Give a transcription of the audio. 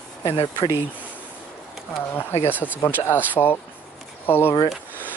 And they're pretty, I guess that's a bunch of asphalt all over it.